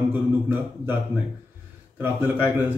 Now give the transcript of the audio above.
करून दुखणं जात नाही. तर आपल्याला काय करायचं?